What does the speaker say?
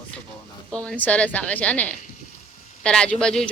પવન સરસ આવે છે અને તારા આજુબાજુ.